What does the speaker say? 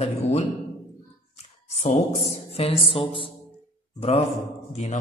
بيقول socks، فين ال socks؟ برافو، دي.